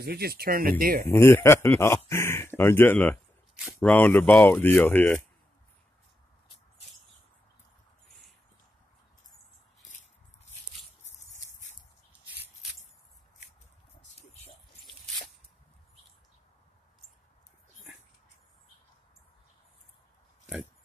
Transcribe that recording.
We just turned the deer. Yeah, no. I'm getting a roundabout deal here.